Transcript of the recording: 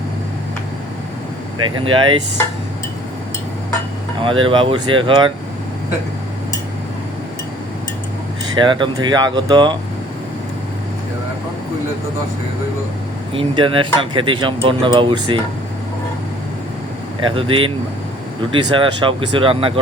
দেখেন গাইস, আমাদের বাবুর্চি এখন শেরাটন থেকে আগত, ইন্টারন্যাশনাল খ্যাতিসম্পন্ন বাবুর্চি। এতদিন রুটি ছাড়া সব কিছু রান্না।